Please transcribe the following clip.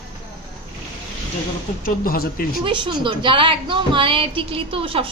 এটা যাবে আপনার 14,300। খুবই সুন্দর, যারা একদম মানে টিকলি তো সব।